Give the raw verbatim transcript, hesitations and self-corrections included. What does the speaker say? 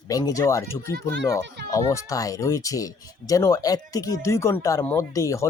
ভেঙে যাওয়ার ঝুঁকিপূর্ণ অবস্থায় রয়েছে, যেন এক থেকে দুই ঘন্টার মধ্যেই।